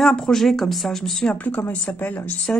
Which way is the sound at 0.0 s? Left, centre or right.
Centre.